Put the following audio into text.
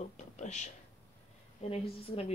And then he's just gonna be.